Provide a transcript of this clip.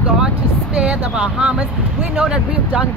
God to spare the Bahamas. We know that we've done